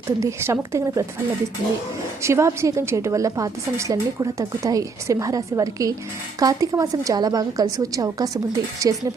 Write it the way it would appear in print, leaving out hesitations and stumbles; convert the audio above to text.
శ్రమకు తగిన ప్రతిఫలం లభిస్తుంది. శివాభిషేకం చేయడం వల్ల పాత సమస్యలన్నీ కూడా తగ్గుతాయి. సింహరాశి వారికి కార్తీక మాసం చాలా బాగా కలిసి వచ్చే అవకాశం ఉంది. చేసిన